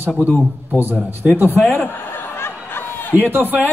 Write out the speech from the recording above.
Sa budú pozerať. Je to fér? Je to fér?